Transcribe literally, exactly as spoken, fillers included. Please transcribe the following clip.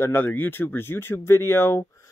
another YouTuber's YouTube video.